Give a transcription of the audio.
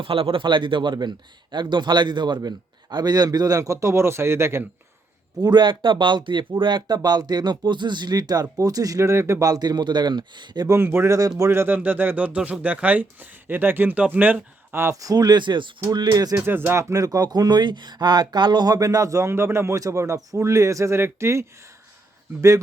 ফালা পরে ফালাই দিতে পারবেন, একদম ফালাই দিতে পারবেন। আর এই যে ভিতরে দেখেন কত বড় সাইজে দেখেন, পুরো একটা বালতি, পুরো একটা বালতি একদম 25 লিটার, 25 লিটার একটি বালতির মতো দেখেন। এবং বডিটাতে দর্শক দেখাই, এটা কিন্তু আপনার ফুল SS, fully SS, যা আপনার কখনোই কালো হবে না, জং হবে না, মরিচা হবে না, ফুললি এসএস এর একটি বেগুন।